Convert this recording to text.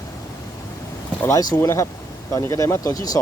เอาหลายสูนะครับ ตอนนี้ก็ได้มาตัวที่